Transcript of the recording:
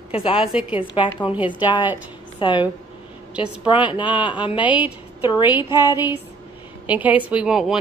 Because Isaac is back on his diet. So just Bryant and I made 3 patties in case we want one.